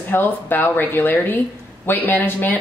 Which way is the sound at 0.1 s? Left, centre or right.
Left.